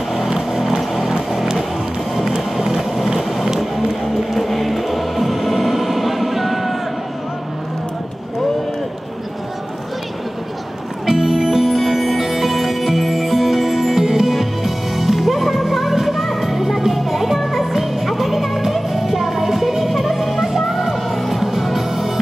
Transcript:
皆さんこんにちは。群馬県から笑顔発信、赤城団です。今日も一緒に楽しみましょう。